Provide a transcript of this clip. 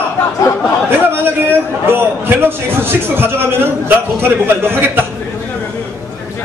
내가 만약에 이거 갤럭시 X6 가져가면은 나 로타리 뭔가 이거 하겠다.